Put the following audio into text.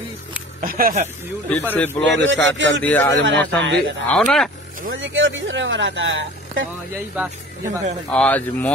फिर से blog start कर दिया। आज मौसम भी आओ ना, रोज के टी शर्ट में बनाता है। हाँ, यही बात, ये बात। आज।